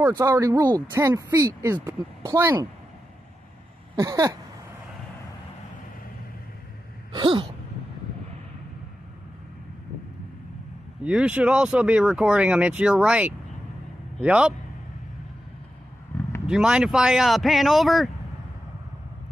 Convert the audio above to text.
Court's already ruled 10 feet is plenty. You should also be recording them. It's your right. Yup. Do you mind if I pan over?